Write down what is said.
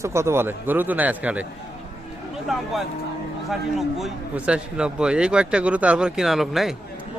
কত বলে? গরু তো নাই আজকে হাটে। 85 90। 85 90। এই কয়েকটা গরু তারপর কিনা লোক নাই।